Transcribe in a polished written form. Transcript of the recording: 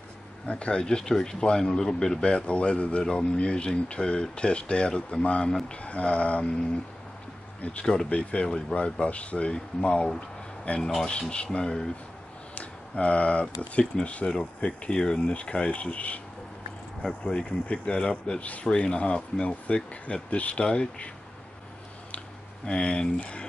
Okay, just to explain a little bit about the leather that I'm using to test out at the moment. It's got to be fairly robust, the mould, and nice and smooth. The thickness that I've picked here in this case is, hopefully you can pick that up, that's 3.5 mil thick at this stage. And